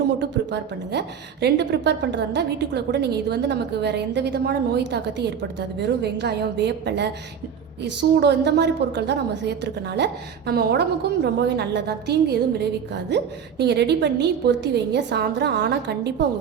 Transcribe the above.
மட்டும் ப்ரிப்பேர் பண்ணுங்கள். ரெண்டு ப்ரிப்பேர் பண்ணுறதா இருந்தால் வீட்டுக்குள்ளே கூட நீங்கள் இது வந்து நமக்கு வேறு எந்த விதமான நோய் தாக்கத்தையும் ஏற்படுத்தாது. வெறும் வெங்காயம், வேப்பிலை, சூடோ இந்த மாதிரி பொருட்கள் தான் நம்ம சேர்த்துருக்கனால நம்ம உடம்புக்கும் ரொம்பவே நல்லதான், தீங்கு எதுவும் விளைவிக்காது. நீங்கள் ரெடி பண்ணி பொருத்தி வைங்க. சாயந்தரம் ஆனால் கண்டிப்பாக உங்கள்